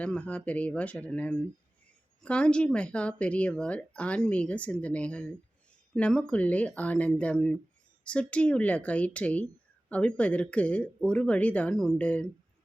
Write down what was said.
மகா பெரியவா சரணம். காஞ்சி மகா பெரியவர் ஆன்மீக சிந்தனைகள். நமக்குள்ளே ஆனந்தம். சுற்றியுள்ள கயிற்றை அவிழ்ப்பதற்கு ஒரு வழிதான் உண்டு.